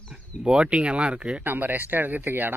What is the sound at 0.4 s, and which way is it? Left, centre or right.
Speech, right.